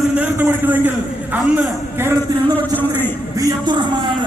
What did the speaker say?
നേതൃത്വം കൊടുക്കുന്നതെങ്കിൽ അന്ന് കേരളത്തിലെ ന്യൂനപക്ഷ മന്ത്രി വി അബ്ദുറഹ്മാനാണ്.